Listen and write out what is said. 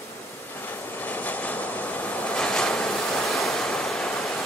(no speech)